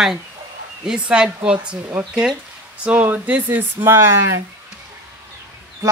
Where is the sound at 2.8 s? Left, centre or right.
Right.